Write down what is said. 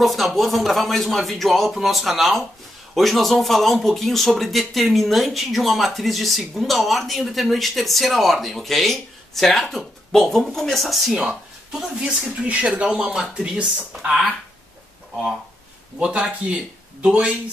Prof. Nabor, vamos gravar mais uma videoaula para o nosso canal. Hoje nós vamos falar um pouquinho sobre determinante de uma matriz de segunda ordem e determinante de terceira ordem, ok? Certo? Bom, vamos começar assim, ó. Toda vez que tu enxergar uma matriz A, ó, vou botar aqui 2,